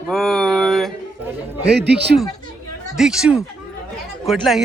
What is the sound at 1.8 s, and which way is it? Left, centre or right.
Speech, right.